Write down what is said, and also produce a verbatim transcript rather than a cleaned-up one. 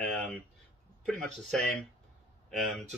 Um, pretty much the same. Um, to